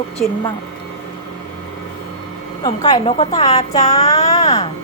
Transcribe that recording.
ลูกชิ้นมั่ง ขนมไข่นกกระทาจ้า